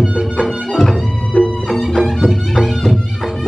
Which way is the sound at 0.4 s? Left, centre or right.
Centre.